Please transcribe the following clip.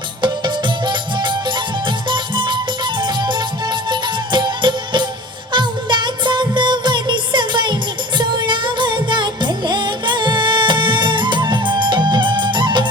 औंधाचा ग वरीस बाई मी 16वं गाठलं ग.